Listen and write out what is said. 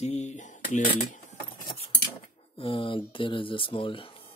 See clearly, there is a small